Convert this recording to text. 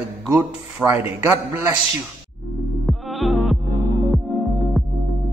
Good Friday. God bless you.